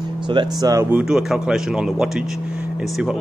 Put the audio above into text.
So that's we'll do a calculation on the wattage and see what